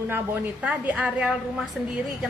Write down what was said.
Luna Bonita di areal rumah sendiri.